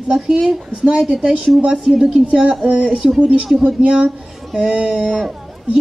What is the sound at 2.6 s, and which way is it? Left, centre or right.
A woman's voice, right.